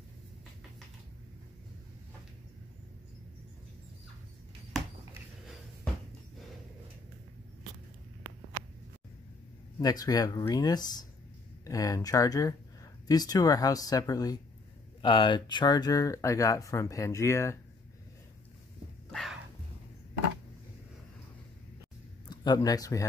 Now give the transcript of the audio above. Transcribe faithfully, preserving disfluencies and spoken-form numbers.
Next we have Rhenus and Charger. These two are housed separately. Uh, Charger I got from Pangea. Up next we have